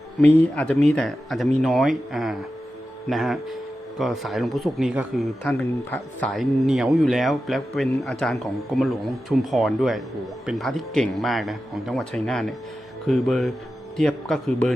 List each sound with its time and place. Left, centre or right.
0.2 s speech: centre